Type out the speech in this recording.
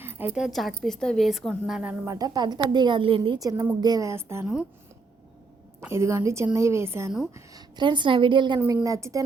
అయితే చాక్ పీస్తో వేసుకుంటున్నాను అనమాట. పెద్ద పెద్దవి కాదులేండి, చిన్న ముగ్గే వేస్తాను. ఇదిగోండి చిన్నవి వేసాను. ఫ్రెండ్స్, నా వీడియోలు కానీ మీకు నచ్చితే